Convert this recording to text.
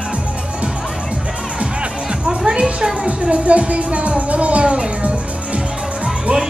I'm pretty sure we should have took these out a little earlier. Well,